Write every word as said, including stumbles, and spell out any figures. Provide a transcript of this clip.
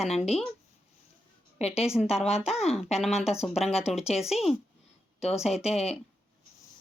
అండి. పెట్టేసిన తర్వాత పెనమంతా శుభ్రంగా తుడిచేసి దోశ అయితే.